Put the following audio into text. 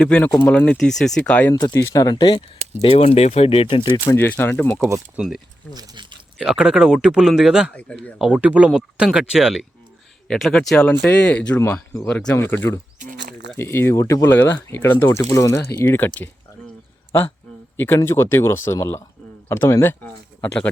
ఎండిపోయిన కొమ్మలన్నీ తీసేసి కాయంతా తీసినారంటే day 1, day 5, day 10 treatment చేసినారంటే మొక్క బతుకుతుంది. అక్కడక్కడ ఒట్టి పుల్ల ఉంది కదా, ఆ ఒట్టి పుల్ల మొత్తం కట్ చేయాలి. ఎట్లా కట్ చేయాలంటే చూడుమా, ఫర్ ఎగ్జాంపుల్ ఇక్కడ చూడు, ఇది ఒట్టి పుల్ల కదా, ఇక్కడంతా ఒట్టి పుల్ల ఉందా, ఈడి కట్ చేయి. ఇక్కడ నుంచి కొత్త ఎగురు వస్తుంది మళ్ళీ, అర్థమైందే? అట్లా కట్.